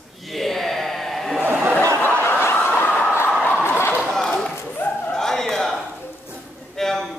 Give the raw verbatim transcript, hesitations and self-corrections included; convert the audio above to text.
Yeah. Uh, I uh, am.